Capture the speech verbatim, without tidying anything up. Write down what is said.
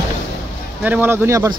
मेरे मौला दुनिया भर।